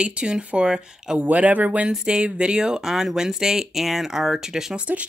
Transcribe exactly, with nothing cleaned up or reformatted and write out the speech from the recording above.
Stay tuned for a Whatever Wednesday video on Wednesday and our traditional stitch.